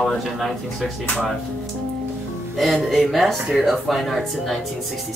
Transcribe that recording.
College in 1965. And a Master of Fine Arts in 1966.